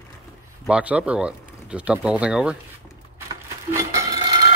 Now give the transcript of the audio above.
Box up or what? Just dump the whole thing over?